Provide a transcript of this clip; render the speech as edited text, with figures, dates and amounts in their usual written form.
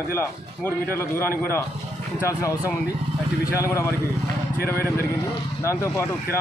మధ్యలో 3 మీటర్ల దూరాన్ని కూడా ఉంచాల్సిన అవసరం ఉంది. అట్టి విషయాలు కూడా వారికి చేరవేయడం జరిగింది. దాంతోపాటు.